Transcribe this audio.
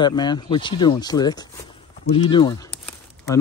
That man, what you doing, Slick? What are you doing? I